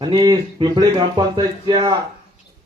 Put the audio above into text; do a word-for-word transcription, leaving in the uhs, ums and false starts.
आणि पिंपळे ग्रामपंचायतच्या.